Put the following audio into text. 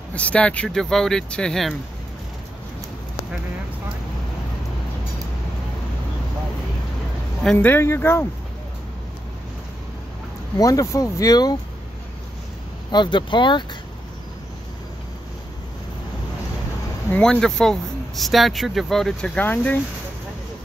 A statue devoted to him. And there you go. Wonderful view of the park. Wonderful statue devoted to Gandhi.